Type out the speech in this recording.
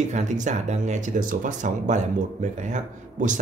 Khán thính giả đang nghe trên tần số phát sóng 301 MHz. Buổi sáng.